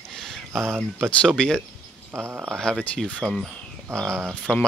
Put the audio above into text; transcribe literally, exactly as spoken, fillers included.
Um, but so be it. Uh, I have it to you from, uh, from my